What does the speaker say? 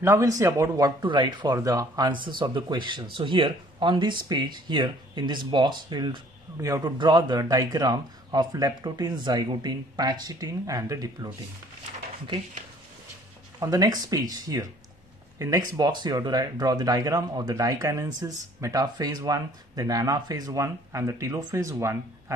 Now we'll see about what to write for the answers of the question. So here on this page, here in this box, we have to draw the diagram of leptotene, zygotene, pachytene and the diplotene. Okay. On the next page here, in next box, you have to draw the diagram of the diakinesis, metaphase 1, the anaphase 1 and the telophase 1.